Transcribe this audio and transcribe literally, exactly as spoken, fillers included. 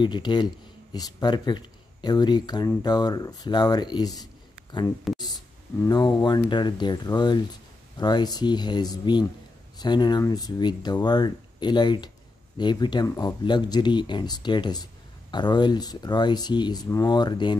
Detail is perfect, every contour flower is con- No wonder that Rolls Royce has been synonymous with the word elite, the epitome of luxury and status. A Rolls Royce is more than